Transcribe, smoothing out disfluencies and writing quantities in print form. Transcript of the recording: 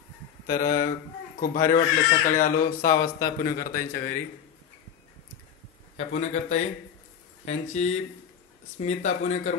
तर खूप भारी वाटलं. सकाळी आलो 6 वाजता पुणेकरताईंच्या घरी. ह्या पुणेकरताई ह्यांची स्मिता पुणेकर.